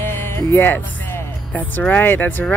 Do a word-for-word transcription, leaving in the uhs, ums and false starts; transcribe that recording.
Yes, that's right. That's right.